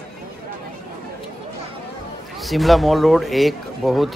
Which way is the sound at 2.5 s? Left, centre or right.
Centre.